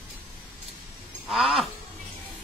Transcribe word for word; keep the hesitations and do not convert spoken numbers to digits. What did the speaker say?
আহ।